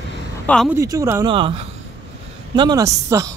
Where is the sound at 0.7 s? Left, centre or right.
Centre.